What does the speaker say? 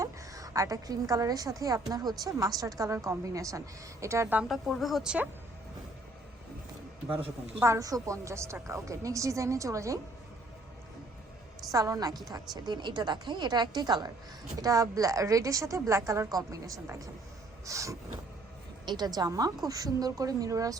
আর এটা ক্রিম কালারের সাথে আপনার হচ্ছে mustard colour combination. এটার দামটা পড়বে হচ্ছে 1250। 1250 টাকা। ওকে, নেক্সট ডিজাইনে চলে যাই। সালোয়ার নাকি থাকছে। দেন এটা দেখাই, এটা একটি কালার, এটা রেডের সাথে black colour combination দেখেন। এটা জামা খুব সুন্দর করে মিরর।